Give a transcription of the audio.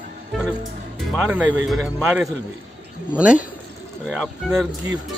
মানে মারে নাই ভাই, মানে মারে ফেলবে। মানে? মানে আপনার গিফট।